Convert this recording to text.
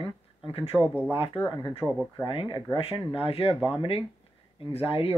Uncontrollable laughter, uncontrollable crying, aggression, nausea, vomiting, anxiety.